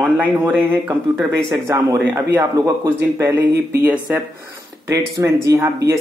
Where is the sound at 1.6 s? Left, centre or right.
Right.